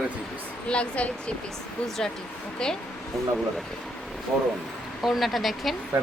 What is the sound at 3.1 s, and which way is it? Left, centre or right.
Speech, centre.